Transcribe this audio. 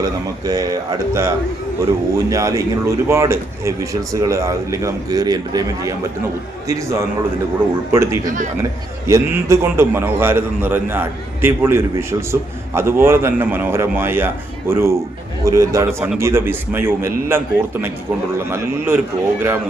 നമുക്ക് അടുത്ത ഒരു ഊഞ്ഞാൽ, ഇങ്ങനെയുള്ള ഒരുപാട് വിഷ്വൽസുകൾ, അല്ലെങ്കിൽ നമുക്ക് കയറി എന്റർടൈൻമെൻറ്റ് ചെയ്യാൻ പറ്റുന്ന ഒത്തിരി സാധനങ്ങൾ ഇതിന്റെ കൂടെ ഉൾപ്പെടുത്തിയിട്ടുണ്ട്. അങ്ങനെ എന്തുകൊണ്ടും മനോഹാരിത നിറഞ്ഞ അടിപൊളി ഒരു വിഷ്വൽസും അതുപോലെ തന്നെ മനോഹരമായ ഒരു ഒരു എന്താണ് സംഗീത വിസ്മയവും എല്ലാം കോർത്തിണക്കിക്കൊണ്ടുള്ള നല്ലൊരു പ്രോഗ്രാം.